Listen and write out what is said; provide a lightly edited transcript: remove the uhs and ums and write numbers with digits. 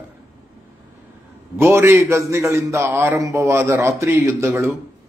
ಗೋರಿ ಗಜ್ನಿಗಳಿಂದ ಆರಂಭವಾದ ರಾತ್ರಿ ಯುದ್ಧಗಳು.